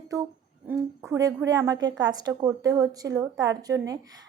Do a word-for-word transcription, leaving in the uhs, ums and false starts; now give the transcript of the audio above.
তো ঘুরে ঘুরে আমাকে কাজটা করতে হচ্ছিলো, তার জন্যে।